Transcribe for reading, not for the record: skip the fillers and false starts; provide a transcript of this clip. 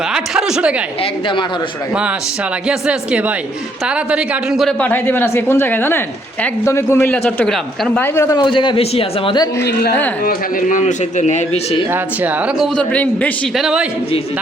1800 টাকায়। একদম 1800 টাকা। মাশাআল্লাহ, গেছে আজকে ভাই। তাড়াতাড়ি কার্টুন করে পাঠাই দেবেন আজকে। কোন জায়গায় জানেন? একদমই কুমিল্লা, চট্টগ্রাম। কারণ ভাই বেড়াতে ওই জায়গায় বেশি আছে আমাদের। কুমিল্লা, হ্যাঁ। নোয়াখালীর মানুষের তো নেয় বেশি। আচ্ছা, ওরা কবুতর প্রেম বেশি, তাই না ভাই? জি।